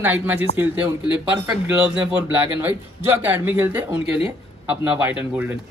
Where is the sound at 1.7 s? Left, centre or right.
Centre.